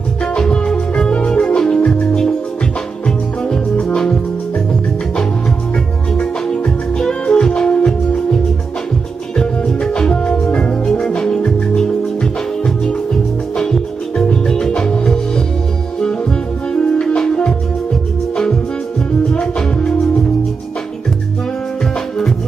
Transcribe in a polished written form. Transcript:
(no speech)